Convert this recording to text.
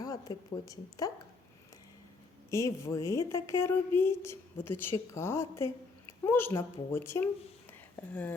Потім, так? І ви таке робіть, буду чекати. Можна потім.